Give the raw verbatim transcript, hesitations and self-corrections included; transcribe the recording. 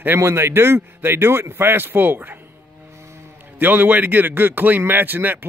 And when they do, they do it and fast forward. The only way to get a good clean match in that